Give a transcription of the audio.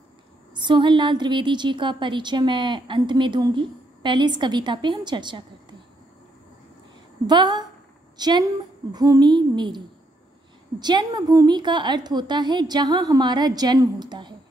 सोहनलाल द्विवेदी जी का परिचय मैं अंत में दूंगी, पहले इस कविता पे हम चर्चा करते हैं। वह जन्मभूमि मेरी। जन्मभूमि का अर्थ होता है जहाँ हमारा जन्म होता है।